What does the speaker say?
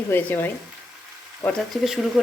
হয়েছে ভাই, কটার থেকে শুরু করে।